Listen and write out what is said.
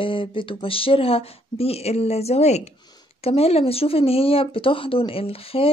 بتبشرها بالزواج. كمان لما تشوف ان هي بتحضن الخال.